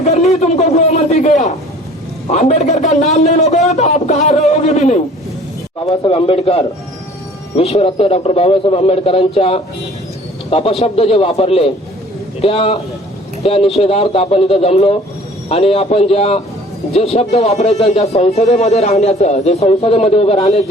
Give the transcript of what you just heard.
आंबेडकर ने तुमको गृहमंत्री किया. आंबेडकर का नाम नहीं लोगे तो आप कहाँ रहोगे भी नहीं. बाबासाहेब आंबेडकर, विश्वरत्न डॉक्टर बाबासाहेब आंबेडकरांच्या अपशब्द जे वापरले, त्या त्या निषेधार्थ आपण इथं जमलो. आणि आपण जे शब्द वापरायचं आणि ज्या संसदेमध्ये राहण्याचं, जे संसदेमध्ये उभं राहण्याचं.